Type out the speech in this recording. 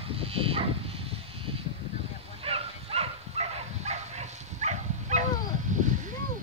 So we're currently at 1 diagnosed. No.